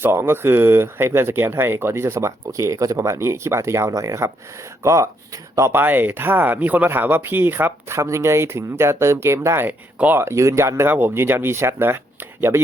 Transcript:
2 ก็คือให้เพื่อนสแกนให้ก่อนที่จะสมัครโอเค ก็จะประมาณนี้คลิปอาจจะยาวหน่อยนะครับ ก็ต่อไปถ้ามีคนมาถามว่าพี่ครับทำยังไงถึงจะเติมเกมได้ ก็ยืนยันนะครับผมยืนยัน WeChat นะ อย่าไป